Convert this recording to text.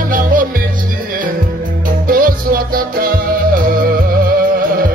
Nango misie tozwa kaka.